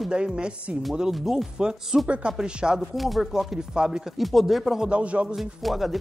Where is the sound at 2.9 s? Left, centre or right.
Centre.